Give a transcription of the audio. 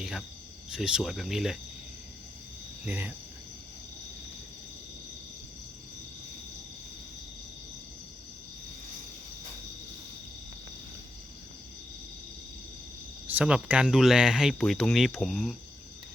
นี่ครับ สวยๆแบบนี้เลย นี่นะ สำหรับการดูแลให้ปุ๋ยตรงนี้ผม